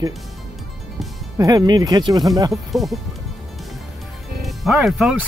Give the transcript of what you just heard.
I didn't mean to catch it with a mouthful. All right, folks,